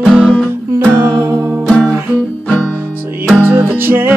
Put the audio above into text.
No. So you took a chance.